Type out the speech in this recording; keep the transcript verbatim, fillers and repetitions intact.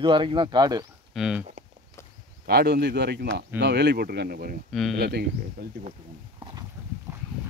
இது வரைக்கும் தான் காடு. ம். காடு வந்து இது வரைக்கும் தான். இதான் வேலி போட்டிருக்காங்க பாருங்க, எல்லாத்தையும் கழட்டி போட்டிருக்காங்க.